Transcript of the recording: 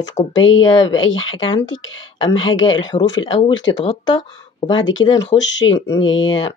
في كوباية، باي حاجة عندك. اهم حاجة الحروف الأول تتغطى، وبعد كده نخش.